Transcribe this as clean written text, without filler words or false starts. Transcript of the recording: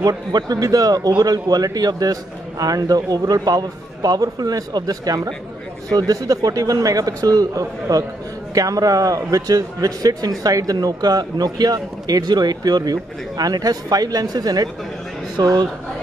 What will be the overall quality of this and the overall powerfulness of this camera? So this is the 41 megapixel camera which sits inside the Nokia 808 PureView, and it has 5 lenses in it. So